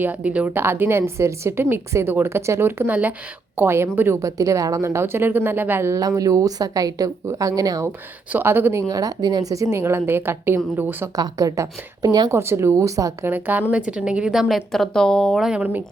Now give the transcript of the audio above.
ഇതിലോട്ട് അതിനനുസരിച്ചിട്ട് മിക്സ് ചെയ്ത് കൊടുക്കുക. ചിലർക്ക് നല്ല കൊയമ്പ് രൂപത്തിൽ വേണമെന്നുണ്ടാവും, ചിലർക്ക് നല്ല വെള്ളം ലൂസൊക്കെ ആയിട്ട് അങ്ങനെ ആവും. സോ അതൊക്കെ നിങ്ങളുടെ ഇതിനനുസരിച്ച് നിങ്ങൾ എന്ത് ചെയ്യുക, കട്ടിയും ലൂസൊക്കെ ആക്കുക കേട്ടോ. അപ്പം ഞാൻ കുറച്ച് ലൂസാക്കുകയാണ്. കാരണം എന്ന് വെച്ചിട്ടുണ്ടെങ്കിൽ ഇത് നമ്മൾ എത്രത്തോളം നമ്മൾ